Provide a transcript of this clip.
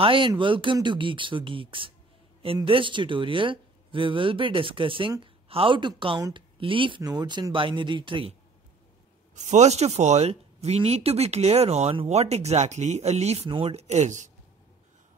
Hi and welcome to GeeksforGeeks. In this tutorial, we will be discussing how to count leaf nodes in binary tree. First of all, we need to be clear on what exactly a leaf node is.